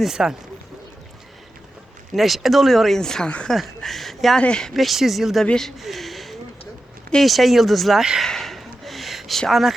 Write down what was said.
İnsan. Neşe doluyor insan. Yani 500 yılda bir değişen yıldızlar. Şu ana.